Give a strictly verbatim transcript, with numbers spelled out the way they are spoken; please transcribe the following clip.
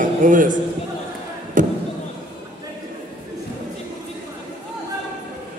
П В С.